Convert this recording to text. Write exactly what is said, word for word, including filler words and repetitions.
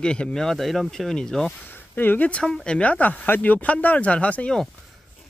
게 현명하다 이런 표현이죠. 이게 참 애매하다. 하여튼 요 판단을 잘 하세요.